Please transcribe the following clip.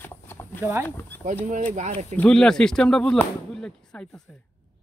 ভাই কয়দিন পরে দেখবে আর একটা। দুইলার সিস্টেমটা বুঝলাম না, দুইলা কি চাইতাছে?